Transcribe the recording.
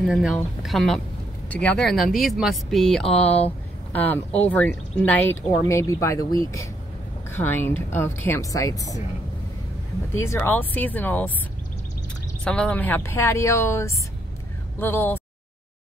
And then they'll come up together. And then these must be all overnight or maybe by the week kind of campsites. Yeah. But these are all seasonals. Some of them have patios, little.